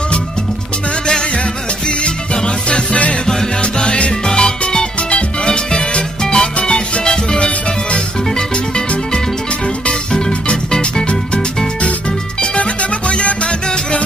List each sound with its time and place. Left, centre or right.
2.0 s music: left
4.3 s music: left
7.3 s music: left
13.1 s music: left